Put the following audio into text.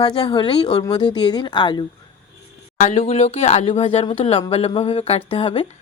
ভাজা হলেই ওর মধ্যে দিয়ে দিন আলু। আলুগুলোকে আলু ভাজার মতো লম্বা লম্বাভাবে কাটতে হবে।